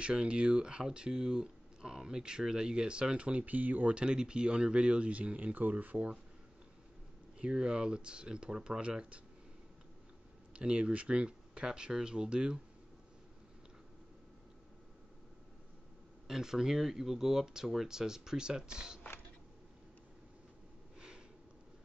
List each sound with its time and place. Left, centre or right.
0.0 s speech: centre; by 3.9 s right
3.9 s speech: centre
7.3 s speech: centre
10.5 s speech: right
16.3 s speech: centre